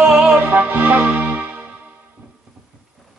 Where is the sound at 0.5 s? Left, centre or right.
Right.